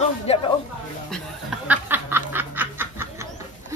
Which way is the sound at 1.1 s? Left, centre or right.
Centre.